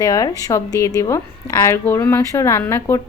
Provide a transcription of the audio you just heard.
দেওয়ার সব দিয়ে দিব। আর গরু মাংস রান্না করতে।